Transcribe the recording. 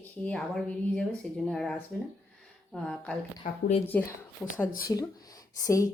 খেয়ে আবার বেরিয়ে যাবে, সেজন্য আর আসবে না। কালকে ঠাকুরের যে প্রসাদ ছিল সেই।